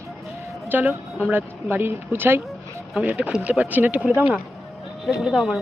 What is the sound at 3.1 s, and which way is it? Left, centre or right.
Speech, centre.